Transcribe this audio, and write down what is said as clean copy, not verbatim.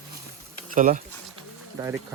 चला डायरेक्ट.